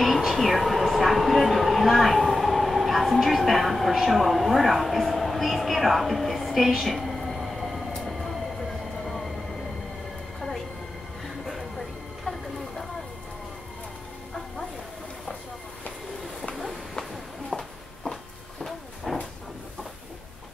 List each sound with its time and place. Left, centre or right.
0.3 s train: centre
6.8 s a sound: centre
8.0 s train: centre
11.2 s music: centre
12.3 s vehicle: left
17.5 s walk: centre
19.1 s train: centre